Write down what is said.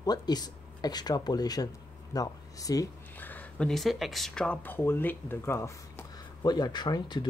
What is extrapolation? Now, see, when they say extrapolate the graph, what you're trying to do